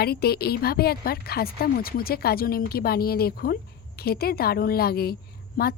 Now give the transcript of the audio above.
বাড়িতে এইভাবে একবার খাস্তা মুচমুচে কাজু নিমকি বানিয়ে দেখুন, খেতে দারুণ লাগে। মাত্র।